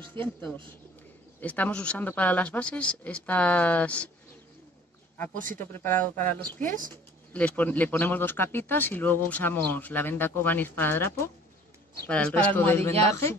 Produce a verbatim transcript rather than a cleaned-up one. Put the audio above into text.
trescientos. Estamos usando para las bases estas apósito preparado para los pies. Les pon-, le ponemos dos capitas y luego usamos la venda Coban y esparadrapo para el resto del vendaje.